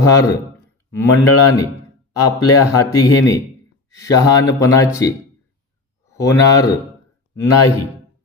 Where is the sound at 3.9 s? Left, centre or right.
Centre.